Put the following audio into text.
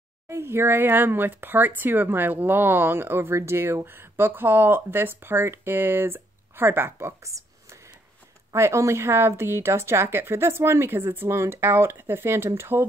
Here I am with part two of my long overdue book haul. This part is hardback books. I only have the dust jacket for this one because it's loaned out. The Phantom Toll.